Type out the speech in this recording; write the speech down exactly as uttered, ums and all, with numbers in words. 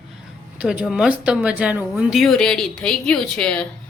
તો જો મસ્ત મજાનું ઊંધિયું રેડી થઈ ગયું છે.